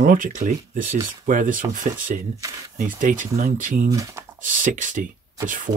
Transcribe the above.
Chronologically, this is where this one fits in, and he's dated 1960, this 4.